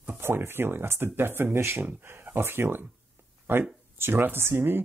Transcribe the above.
the point of healing. That's the definition of healing, right? So you don't have to see me.